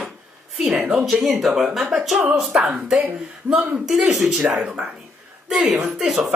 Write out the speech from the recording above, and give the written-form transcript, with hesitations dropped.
Fine, non c'è niente da ma ciò nonostante non ti devi suicidare domani. Devi stesso.